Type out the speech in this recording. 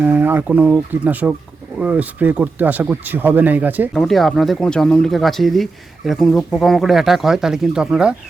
আর কোনো কীটনাশক স্প্রে করতে আশা করছি হবে না এই গাছে। মোটামুটি আপনাদের কোনো চন্দ্রমল্লিকা গাছে যদি এরকম রোগ পোকামাকড়ের অ্যাটাক হয়, তাহলে কিন্তু আপনারা